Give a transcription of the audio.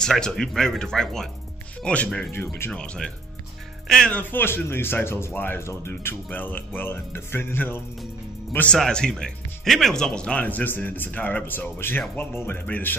Saito, you married the right one. Or she married you, but you know what I'm saying. And unfortunately, Saito's wives don't do too well in defending him, besides Hime. Hime was almost non-existent in this entire episode, but she had one moment that made it shine.